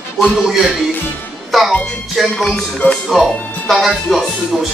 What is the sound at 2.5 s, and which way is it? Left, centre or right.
Music, left.